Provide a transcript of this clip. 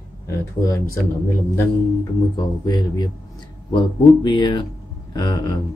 ធ្វើឲ្យម៉ាស៊ីនអត់មានលំនឹងឬមួយក៏វារបៀបវិលពូតវា។